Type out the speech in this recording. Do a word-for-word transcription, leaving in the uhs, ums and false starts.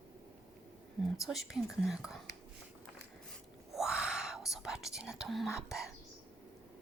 No, coś pięknego. Wow, zobaczcie na tą mapę.